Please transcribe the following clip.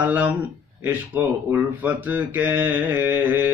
आलम इश्क उल्फत के।